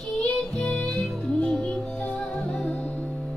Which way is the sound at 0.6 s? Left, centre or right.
Centre.